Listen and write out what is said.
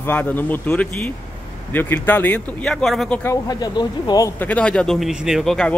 Lavada no motor aqui, deu aquele talento. E agora vai colocar o radiador de volta. Cadê o radiador, menino chinês? Vai colocar agora.